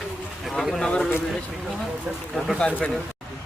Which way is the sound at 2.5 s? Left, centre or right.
Centre.